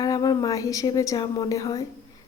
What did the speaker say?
আর আমার মা হিসেবে যা মনে হয়।